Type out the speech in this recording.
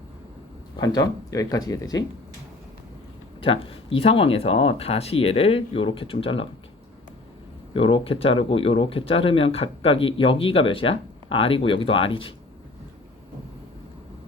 관점 여기까지 이해되지? 자, 이 상황에서 다시 얘를 요렇게 좀 잘라볼게. 요렇게 자르고 요렇게 자르면 각각이 여기가 몇이야? R이고 여기도 R이지.